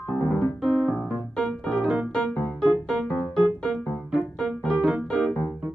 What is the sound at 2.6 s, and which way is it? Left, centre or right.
Music, centre.